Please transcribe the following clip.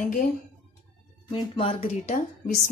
Mint margarita.